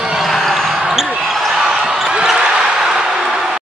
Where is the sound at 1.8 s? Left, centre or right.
Centre.